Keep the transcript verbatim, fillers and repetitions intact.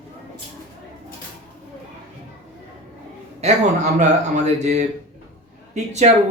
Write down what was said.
এখন আমরা আমাদের যে পিকচার।